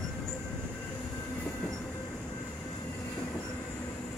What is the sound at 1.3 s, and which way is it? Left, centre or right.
Train, left.